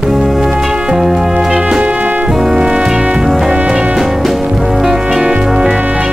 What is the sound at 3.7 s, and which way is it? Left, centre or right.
Music, right.